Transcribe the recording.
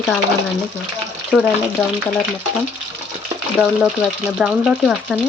కాలవాలండి. చూడండి, brown colour మొత్తం బ్రౌన్లోకి వచ్చిన, బ్రౌన్లోకి వస్తేనే.